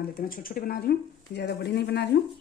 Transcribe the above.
लेते हैं। मैं छोटे छोटे बना रही हूँ, ज़्यादा बड़ी नहीं बना रही हूँ।